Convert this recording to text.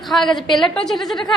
খাওয়া গেছে, প্লেটটাও চেটে চেটে।